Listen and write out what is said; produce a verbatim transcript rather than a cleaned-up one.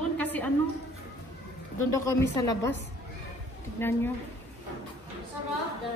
Kasi ano, doon daw kami sa labas. Tignan nyo.